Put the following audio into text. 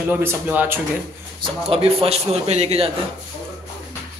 चलो अभी सब लोग आ चुके हैं, सबको अभी फर्स्ट फ्लोर पे लेके जाते हैं।